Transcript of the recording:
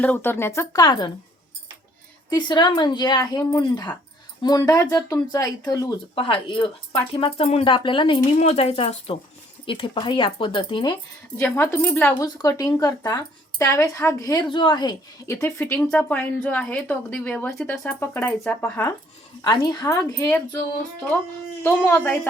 उतरण्याचं कारण. तिसरं म्हणजे आहे मुंढा. मुंढा जर तुमचा इथं लूज, पहा, पाठीमागचा मुंढा आपल्याला नेहमी मोजायचा असतो. इथे पहा, या पद्धतीने जेव्हा तुम्ही ब्लाऊज कटिंग करता त्यावेळेस हा घेर जो आहे, इथे फिटिंगचा पॉईंट जो आहे तो अगदी व्यवस्थित असा पकडायचा पहा, आणि हा घेर जो असतो तो मोजायचा.